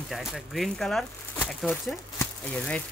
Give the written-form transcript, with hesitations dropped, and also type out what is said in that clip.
একটা green colour, একটা হচ্ছে এই রেড।